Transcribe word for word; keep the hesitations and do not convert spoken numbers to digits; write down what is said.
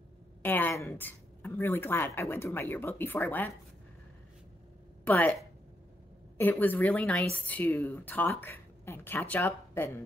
And I'm really glad I went through my yearbook before I went. But it was really nice to talk and catch up and